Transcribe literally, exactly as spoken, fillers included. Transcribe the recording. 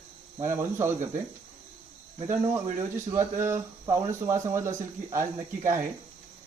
मनापासून स्वागत करते. मित्रांनो, व्हिडिओची सुरुवात अ, पाहूनच तुम्हाला समजलं असेल की आज नक्की काय आहे.